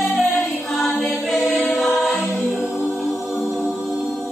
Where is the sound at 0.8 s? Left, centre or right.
Left.